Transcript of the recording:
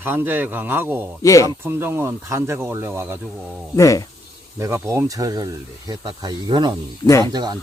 탄저에 강하고 예. 딴 품종은 탄저가 올라와가지고 네. 내가 보험 처리를 했다 카이 이거는 네. 탄저가 안.